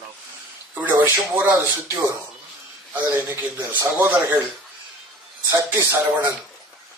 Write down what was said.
இப்படி வருஷம் பூரா அதை சுத்தி வரும். அதுல இன்னைக்கு இந்த சகோதரர்கள் சக்தி சரவணன்.